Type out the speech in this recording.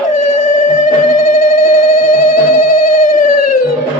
(no speech)